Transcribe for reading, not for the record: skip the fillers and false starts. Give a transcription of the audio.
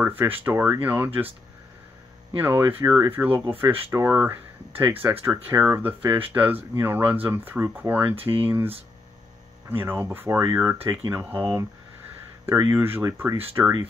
To fish store, you know, just, you know, if your local fish store takes extra care of the fish, does, you know, runs them through quarantines, you know, before you're taking them home, they're usually pretty sturdy.